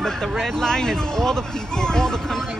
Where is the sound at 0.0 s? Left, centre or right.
Centre.